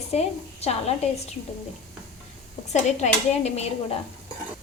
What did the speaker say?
చాలా టేస్ట్ ఉంటుంది. ఒకసారి ట్రై చేయండి మీరు కూడా.